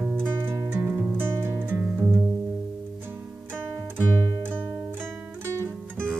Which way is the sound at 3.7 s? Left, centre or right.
Right.